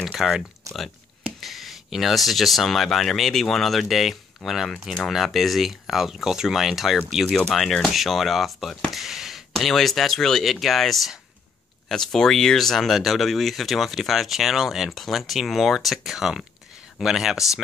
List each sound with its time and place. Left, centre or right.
0.0 s a sound: centre
0.7 s speech: right
1.4 s speech: centre
7.2 s speech: centre
8.9 s a sound: centre
9.6 s speech: centre